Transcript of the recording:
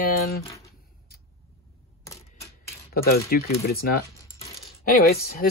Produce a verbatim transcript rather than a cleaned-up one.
Thought that was Dooku, but it's not. Anyways, this